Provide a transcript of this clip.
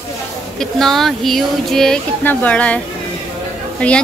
कितना ह्यूज है, कितना बड़ा है। और यहाँ।